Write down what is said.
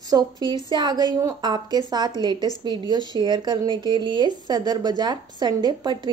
सो फिर से आ गई हूँ आपके साथ latest video share करने के लिए सदर बाजार संडे पटरी।